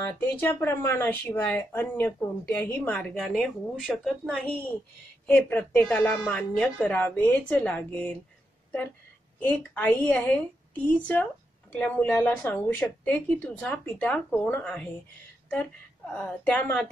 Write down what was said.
मातेच्या प्रमाणाशिवाय अन्य कोणत्याही मार्गाने होऊ शकत नाही, हे प्रत्येकाला मान्य करावेच लागेल. तर एक आई आहे, तीच आपल्या मुलाला सांगू शकते की तुझा पिता कोण आहे. तर त्या माते.